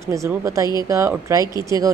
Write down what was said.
में ज़रूर बताइएगा और ट्राई कीजिएगा।